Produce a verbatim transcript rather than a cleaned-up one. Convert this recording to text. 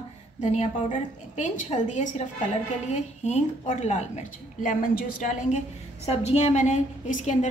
धनिया powder, pinch हल्दी है सिर्फ कलर के लिए, हींग और लाल मिर्च, लेमन जूस डालेंगे। सब्जियां मैंने इसके अंदर।